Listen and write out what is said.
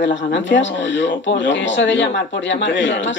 De las ganancias, porque eso de llamar por llamar y además.